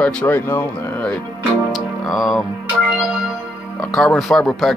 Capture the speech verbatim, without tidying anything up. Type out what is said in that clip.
Packs right now. All right. Um, a carbon fiber pack.